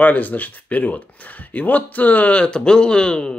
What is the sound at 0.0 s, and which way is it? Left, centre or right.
Speech, left.